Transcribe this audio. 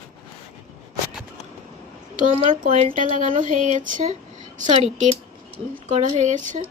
তো আমার কয়েলটা লাগানো হয়ে গেছে, সরি টেপ করা হয়ে গেছে।